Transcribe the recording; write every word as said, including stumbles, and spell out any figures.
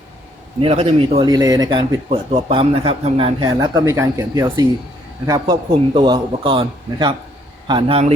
นี่เราก็จะมีตัวรีเลย์ในการปิดเปิดตัวปั๊มนะครับทำงานแทนแล้วก็มีการเขียน พี แอล ซี นะครับควบคุมตัวอุปกรณ์นะครับ ผ่านทาง